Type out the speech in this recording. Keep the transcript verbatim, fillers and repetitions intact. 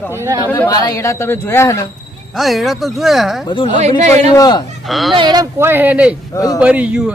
તમે મારા એડા તમે જોયા હે ને? હા, એડા તો જોયા હે. બધું લબડી પડ્યું હે. એમના એડામાં કોઈ હે નહીં, બધું ભરી ગયું.